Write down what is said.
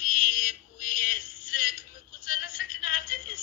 بيك ويهزك. ما كنت أنا ساكنة عرفتي فين؟